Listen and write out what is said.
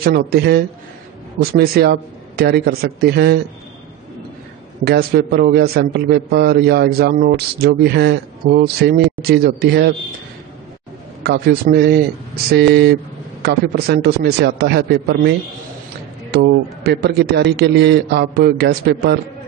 होते हैं उसमें से आप तैयारी कर सकते हैं। गैस पेपर हो गया, सैम्पल पेपर या एग्ज़ाम नोट्स जो भी हैं वो सेम ही चीज़ होती है। काफ़ी उसमें से काफ़ी परसेंट उसमें से आता है पेपर में। तो पेपर की तैयारी के लिए आप गैस पेपर।